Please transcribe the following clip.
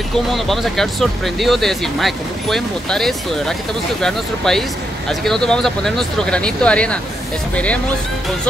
Cómo nos vamos a quedar sorprendidos de decir, mae, ¿cómo pueden botar esto? De verdad que tenemos que cuidar nuestro país. Así que nosotros vamos a poner nuestro granito de arena. Esperemos con